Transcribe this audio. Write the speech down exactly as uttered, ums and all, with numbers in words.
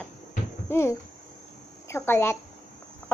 อืม ช็อกโกแลต